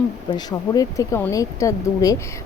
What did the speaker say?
শহরের থেকে অনেকটা দূরে।